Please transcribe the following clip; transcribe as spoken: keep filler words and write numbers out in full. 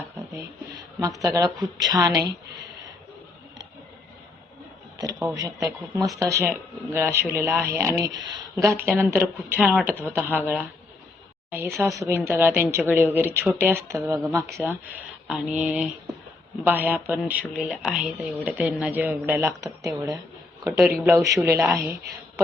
दाखवते. मागचा गळा खूप छान आहे. तर पाहू शकताय, खूप मस्त अशा गळा शिवलेला आहे आणि घातल्यानंतर खूप छान वाटत होता हा गळा. हे सासूबाईंचा गळा, त्यांच्याकडे वगैरे छोटे असतात बघा मागचा. आणि बाह्या पण शिवलेल्या आहेत एवढ्या, त्यांना जेवढ्या लागतात तेवढ्या. कटोरी ब्लाऊज शिवलेला आहे.